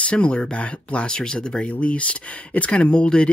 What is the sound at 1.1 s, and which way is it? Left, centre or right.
Speech, centre.